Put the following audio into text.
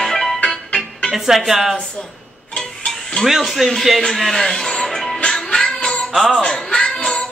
It's like a real Slim Shady than a... Oh.